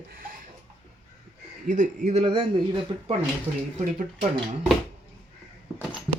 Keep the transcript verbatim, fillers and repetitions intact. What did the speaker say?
இது இதில் தான் இந்த இதை ஃபிட் பண்ணணும். இப்படி இப்படி ஃபிட் பண்ணணும்.